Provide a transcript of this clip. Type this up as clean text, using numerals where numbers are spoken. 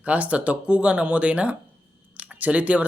కాస్త తక్కువగా నమోదైన చలి తీవ్రత.